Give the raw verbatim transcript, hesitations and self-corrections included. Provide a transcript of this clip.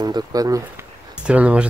Dokładnie. Strony może.